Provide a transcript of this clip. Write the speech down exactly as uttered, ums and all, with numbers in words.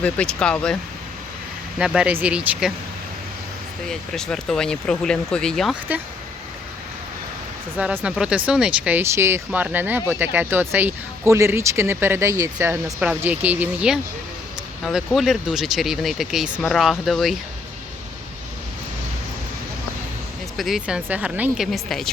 Випить кави на березі річки. Стоять пришвартовані прогулянкові яхти. Це зараз напроти сонечка і ще й хмарне небо таке, то цей колір річки не передається насправді, який він є. Але колір дуже чарівний, такий смарагдовий. Ось подивіться на це гарненьке містечко.